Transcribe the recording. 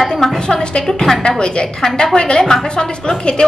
যাতে মাখা সন্দেশটা একটু ঠান্ডা হয়ে যায়। ঠান্ডা হয়ে গেলে মাখা সন্দেশগুলো খেতে